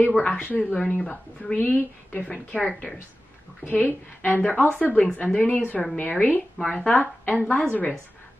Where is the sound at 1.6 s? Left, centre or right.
Left.